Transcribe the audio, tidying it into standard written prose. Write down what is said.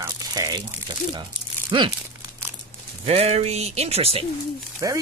Okay, I'm just gonna... Very interesting. Very